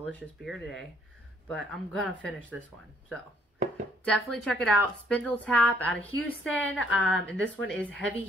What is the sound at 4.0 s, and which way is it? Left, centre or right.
A woman's voice, centre.